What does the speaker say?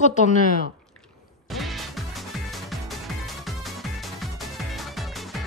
かったね。